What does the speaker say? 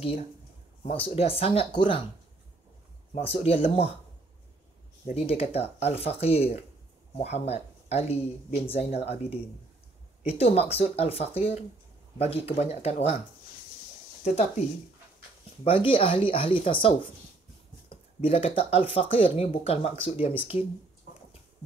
Lah. Maksud dia sangat kurang. Maksud dia lemah. Jadi dia kata Al-Faqir Muhammad Ali bin Zainal Abidin. Itu maksud Al-Faqir bagi kebanyakan orang. Tetapi bagi ahli-ahli tasawuf, bila kata Al-Faqir ni bukan maksud dia miskin.